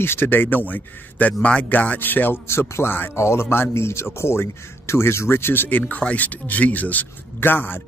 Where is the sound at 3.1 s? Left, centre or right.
Left.